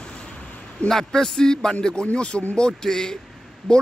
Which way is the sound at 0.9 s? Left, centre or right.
Centre.